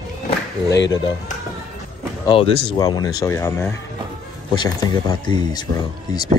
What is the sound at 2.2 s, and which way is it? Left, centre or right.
Speech, centre.